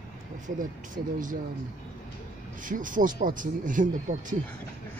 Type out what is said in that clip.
For those few four spots in the Bok team.